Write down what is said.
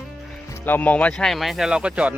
เรามองว่าใช่ไหมแล้วเราก็จอด